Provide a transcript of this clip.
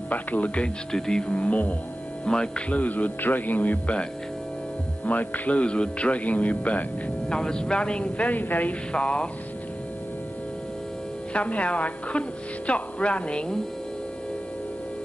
Battle against it even more. My clothes were dragging me back. My clothes were dragging me back. I was running very, very fast. Somehow I couldn't stop running.